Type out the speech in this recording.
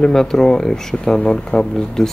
ir šitą 0,2.